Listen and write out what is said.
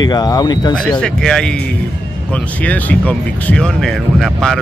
A una instancia. Parece que hay conciencia y convicción en una parte.